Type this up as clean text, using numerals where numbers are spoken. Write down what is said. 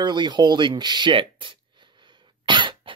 Holding shit.